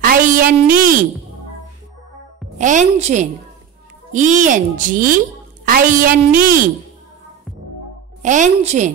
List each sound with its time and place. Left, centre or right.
0.0 s a sound: right
2.6 s a child's voice: right
8.2 s a child's voice: right